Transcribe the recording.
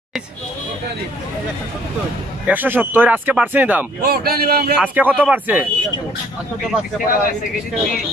170। আজকে বাড়ছে নি দাম? আজকে কত বাড়ছে?